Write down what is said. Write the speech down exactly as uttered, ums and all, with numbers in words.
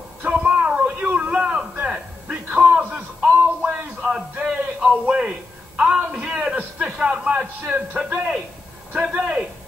Tomorrow, you love that because it's always a day away. I'm here to stick out my chin today. Today.